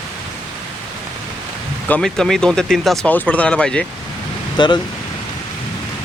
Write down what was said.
कमीत कमी 2 ते 3 तास पाऊस पडत राहायला पाहिजे तर.